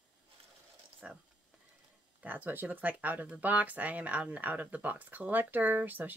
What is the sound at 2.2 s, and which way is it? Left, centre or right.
Speech, right.